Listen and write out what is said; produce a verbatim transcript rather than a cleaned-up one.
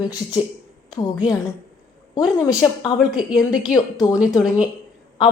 ഉപേക്ഷിച്ച് പോവുകയാണ്. ഒരു നിമിഷം അവൾക്ക് എന്തൊക്കെയോ തോന്നി തുടങ്ങി.